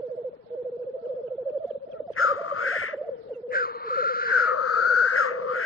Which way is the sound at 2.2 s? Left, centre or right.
Left.